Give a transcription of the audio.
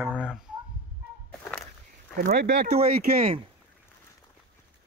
Around. And right back the way he came.